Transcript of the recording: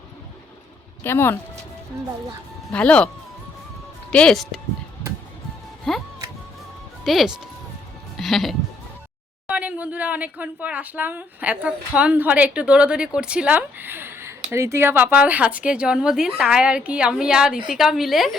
কেমন? ভালো। টেস্ট? হ্যাঁ, টেস্ট। মর্নিং বন্ধুরা, অনেকক্ষণ পর আসলাম। এতক্ষণ ধরে একটু দৌড়াদৌড়ি করছিলাম। ঋতিকা পাপার আজকে জন্মদিন, তাই আর কি আমি আর ঋতিকা মিলে।